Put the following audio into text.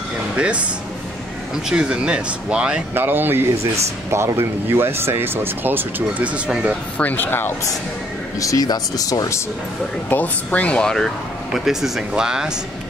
And this, I'm choosing this. Why? Not only is this bottled in the USA, so it's closer to us. This is from the French Alps. You see, that's the source. Both spring water, but this is in glass.